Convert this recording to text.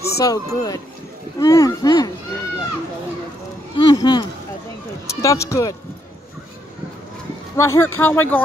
So good. That's good. Right here at Callaway Gardens.